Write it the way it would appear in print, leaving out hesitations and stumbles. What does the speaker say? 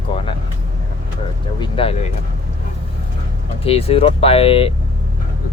ก่อนนะครับจะวิ่งได้เลยครับ บางทีซื้อรถไป